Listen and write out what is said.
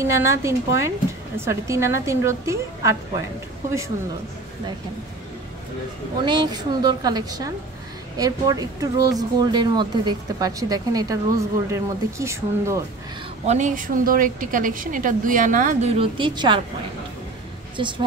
3 আনা 3 point, sorry 3 আনা 3 রত্তি 8 point. খুবই সুন্দর, দেখেন অনেক সুন্দর কালেকশন। এরপর একটু রোজ গোল্ডের মধ্যে দেখতে পাচ্ছি, দেখেন এটা রোজ গোল্ডের মধ্যে কি সুন্দর, অনেক সুন্দর একটি কালেকশন। এটা 2 আনা 2 রতি 4 পয়েন্ট। জাস্ট।